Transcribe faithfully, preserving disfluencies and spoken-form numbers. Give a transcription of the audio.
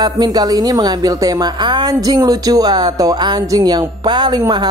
Admin kali ini mengambil tema anjing lucu atau anjing yang paling mahal.